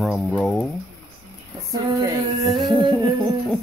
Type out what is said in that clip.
Drum roll. A suitcase.